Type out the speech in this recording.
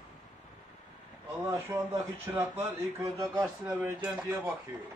Allah şu andaki çıraklar ilk önce kaç lira vereceğim diye bakıyor.